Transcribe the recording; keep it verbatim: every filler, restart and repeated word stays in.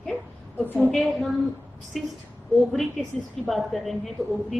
है। और चूंकि हम सिस्ट, ओवरी के सिस्ट की बात कर रहे हैं, तो ओवरी।